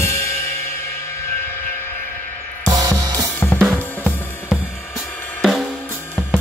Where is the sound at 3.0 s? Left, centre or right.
Right.